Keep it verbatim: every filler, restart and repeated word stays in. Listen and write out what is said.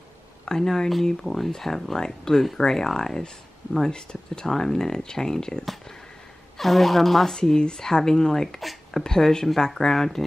I know newborns have like blue-grey eyes most of the time, and then it changes. However, Mussi's having like a Persian background.